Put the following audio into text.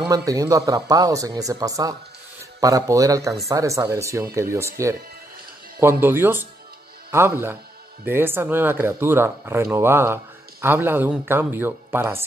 Manteniendo atrapados en ese pasado para poder alcanzar esa versión que Dios quiere. Cuando Dios habla de esa nueva criatura renovada, habla de un cambio para